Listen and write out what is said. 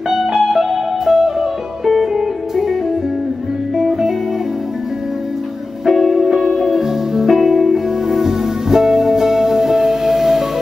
(no speech)